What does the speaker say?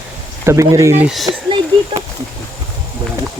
Tabing release. Slide dito.